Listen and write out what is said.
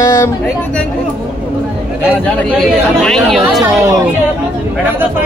Thank you, thank you. Thank you.